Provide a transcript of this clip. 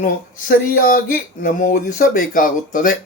ಸರಿಯಾಗಿ ನಮೂದಿಸಬೇಕಾಗುತ್ತದೆ.